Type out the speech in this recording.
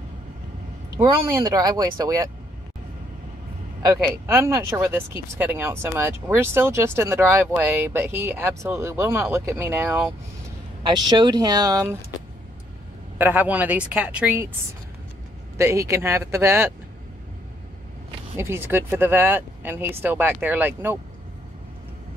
We're only in the driveway, so we have... Okay, I'm not sure where this keeps cutting out so much. We're still just in the driveway, but he absolutely will not look at me now. I showed him that I have one of these cat treats that he can have at the vet if he's good for the vet, and he's still back there like, nope.